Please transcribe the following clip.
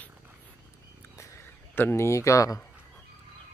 ต้นนี้ก็